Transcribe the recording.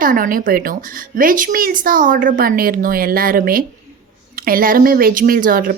ஆனோடனே போயிட்டோம். Veg meals தான் ஆர்டர் பண்ணியிருந்தோம். எல்லாருமே veg meals order.